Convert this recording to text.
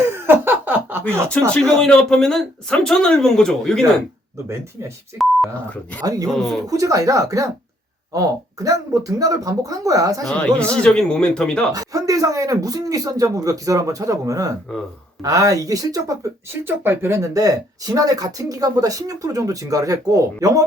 2,700원이라고 합하면은 3,000원을 번 거죠. 여기는. 너 맨팀이야, 씹새끼야. 아, 그러네. 아니 이건 무슨 호재가 아니라 그냥 뭐 등락을 반복한 거야. 사실 이거는 일시적인 모멘텀이다. 현대상회는 무슨 일이 있었는지 한번 우리가 기사를 한번 찾아보면은 아 이게 실적 발표를 했는데 지난해 같은 기간보다 16% 정도 증가를 했고 영업.